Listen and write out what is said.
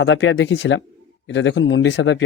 সাদা পেয়ার দেখিয়েছিলাম, এটা দেখুন মুন্ডি সাদা পেয়ার।